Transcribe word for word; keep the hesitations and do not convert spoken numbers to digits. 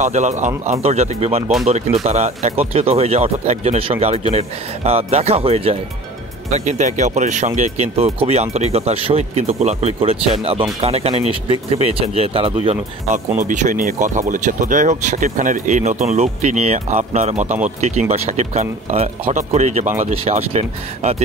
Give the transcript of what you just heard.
শাহজালাল আন্তর্জাতিক বিমানবন্দরে কিন্তু তারা একত্রিত হয়ে যায়, অর্থাৎ একজনের সঙ্গে আরেকজনের দেখা হয়ে যায়। তারা কিন্তু একে অপরের সঙ্গে কিন্তু খুবই আন্তরিকতার সহিত কিন্তু কোলাকুলি করেছেন এবং কানে কানে দেখতে পেয়েছেন যে তারা দুজন কোনো বিষয় নিয়ে কথা বলেছে। তো যাই হোক, শাকিব খানের এই নতুন লুকটি নিয়ে আপনার মতামত কি, কিংবা শাকিব খান হঠাৎ করেই যে বাংলাদেশে আসলেন,